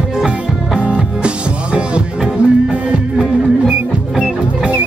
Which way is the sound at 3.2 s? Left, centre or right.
Centre.